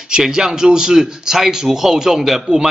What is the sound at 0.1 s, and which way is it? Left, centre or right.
A man's voice, centre.